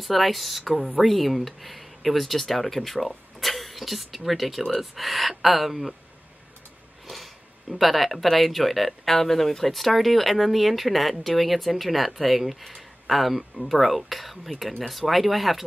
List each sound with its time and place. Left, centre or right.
0.0 s speech: centre
7.7 s speech: centre